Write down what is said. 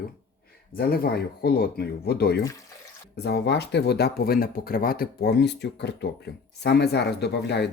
Заливаю холодною водою. Зауважте, вода повинна покривати повністю картоплю. Саме зараз додаю.